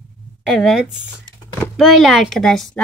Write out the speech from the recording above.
Evet. Böyle arkadaşlar.